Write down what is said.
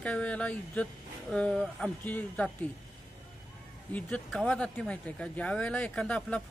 काही वेळेला इज्जत आमची जाती. इज्जत कवा जाते माहिती आहे का? ज्या वेळेला एखादा आपला.